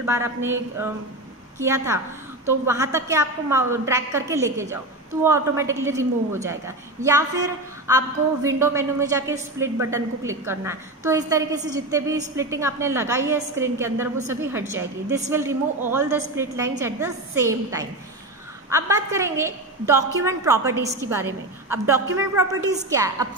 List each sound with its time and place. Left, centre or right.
0.0 s a woman's voice: centre
7.8 s a woman's voice: centre